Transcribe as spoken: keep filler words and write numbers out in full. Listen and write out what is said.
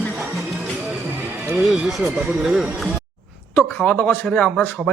তো খাওয়া দাওয়া সেরে আমরা সবাই।